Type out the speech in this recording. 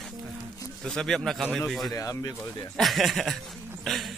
तो सभी अपना काम में बिजी। खोल दिया, हम भी खोल दिया।